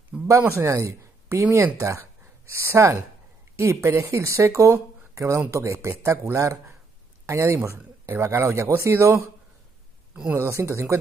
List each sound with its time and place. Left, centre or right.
0.1 s a sound: centre
0.5 s speech: right
10.3 s speech: right